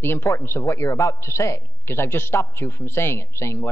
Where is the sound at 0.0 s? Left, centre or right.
Left.